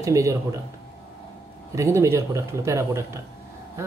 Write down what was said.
হচ্ছে major product, এটা কিন্তু মেজর প্রোডাক্ট হলো প্যারা প্রোডাক্টটা। হ্যাঁ।